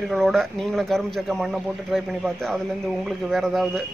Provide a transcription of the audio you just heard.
நீங்களும் கரும்பு சக்கை மண்ணை போட்டு ட்ரை பண்ணி பார்த்து அதுலேருந்து உங்களுக்கு வேறு ஏதாவது.